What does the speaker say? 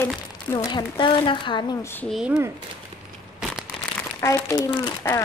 หนูแฮมสเตอร์นะคะ1ชิ้น ไอติม